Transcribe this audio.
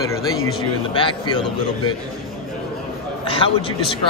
Or they used you in the backfield a little bit. How would you describe